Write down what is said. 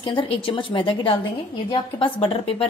इसके अंदर 1 चम्मच मैदा की डाल देंगे। यदि आपके पास बटर पेपर